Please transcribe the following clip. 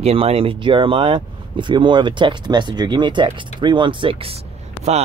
Again, my name is Jeremiah. If you're more of a text messenger, give me a text, 316-5.